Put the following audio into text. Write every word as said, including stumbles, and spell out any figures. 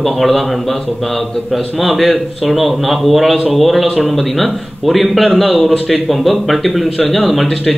இருக்கும், அவ்வளோதான் நண்பா. ஸோ சும்மா அப்படியே சொல்லணும், நான் ஓவராலாக சொ ஓவராலாக சொல்லணும் பார்த்தீங்கன்னா ஒரு இம்பெல்லர் இருந்தால் அது ஒரு stage pump, multiple install அது மல்டி ஸ்டேஜ்.